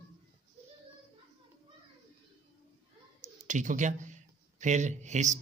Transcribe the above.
ठीक हो गया। फिर।